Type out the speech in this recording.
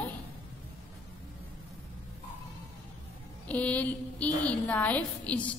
L E, life is.